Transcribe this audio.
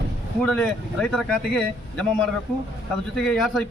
ಕೂಡಲೇ ರೈತರ ಖಾತೆಗೆ ಜಮಾ ಮಾಡಬೇಕು. ಅದ್ರ ಜೊತೆಗೆ 2000.